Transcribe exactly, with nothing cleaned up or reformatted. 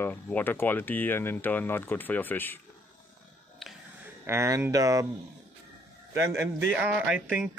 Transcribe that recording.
water quality and in turn not good for your fish. And, um, and, and they are, I think,